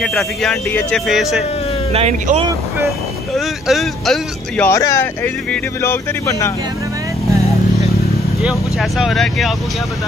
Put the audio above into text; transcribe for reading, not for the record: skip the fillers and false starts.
Traffic jam DHA phase 9 की। ओ यार, इस वीडियो व्लॉग तो नहीं बनना। ये कुछ ऐसा हो रहा है कि आपको क्या।